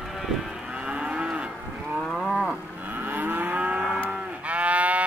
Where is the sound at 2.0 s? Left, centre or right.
Centre.